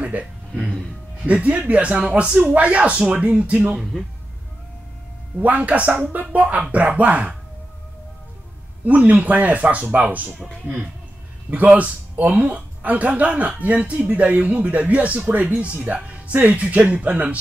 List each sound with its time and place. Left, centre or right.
0.0 s a sound: right
1.2 s speech: right
3.9 s speech: centre
5.4 s speech: right
8.8 s speech: right
11.5 s speech: right